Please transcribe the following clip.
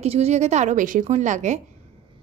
কিছু কিছু জায়গায় তো আরও বেশিক্ষণ লাগে।